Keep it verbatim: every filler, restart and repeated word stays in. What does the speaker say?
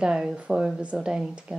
go, the four of us ordaining to go.